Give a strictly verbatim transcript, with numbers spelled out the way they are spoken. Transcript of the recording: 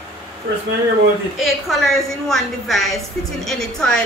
First man hear about it. Eight colors in one device, fit in any toilet.